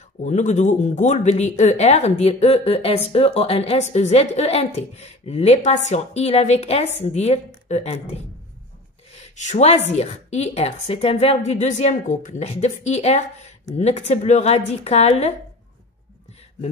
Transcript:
ونقدروا نقول باللي ER ندير E E S E O N S E Z E N T. Les patients, ils avec S ندير E N T. Choisir, IR, c'est un verbe du deuxième groupe. نحذف IR, نكتب le radical. من.